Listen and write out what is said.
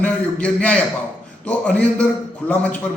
યોગ્ય ન્યાય અપાવો. તો આની અંદર ખુલ્લા મંચ પર.